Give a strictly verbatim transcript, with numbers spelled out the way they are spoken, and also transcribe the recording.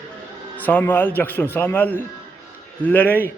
Samuel Jackson, Samuel Lerey.